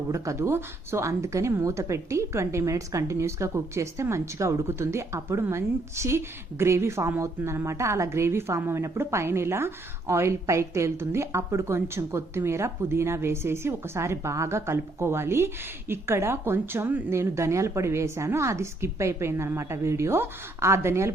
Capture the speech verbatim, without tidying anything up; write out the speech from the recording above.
ఉడకదు. సో అందుకని మూత పెట్టి ట్వంటీ మినిట్స్ కంటిన్యూస్గా కుక్ చేస్తే మంచిగా ఉడుకుతుంది. అప్పుడు మంచి గ్రేవీ ఫామ్ అవుతుంది అనమాట. అలా గ్రేవీ ఫామ్ అయినప్పుడు పైన ఇలా ఆయిల్ పైకి తేలుతుంది. అప్పుడు కొంచెం కొత్తిమీర, పుదీనా వేసేసి ఒకసారి బాగా కలుపుకోవాలి. ఇక్కడ కొంచెం నేను ధనియాల పొడి వేసాను, అది స్కిప్ అయిపోయింది అనమాట వీడియో. ఆ ధనియాల.